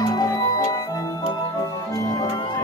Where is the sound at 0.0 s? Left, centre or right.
Left.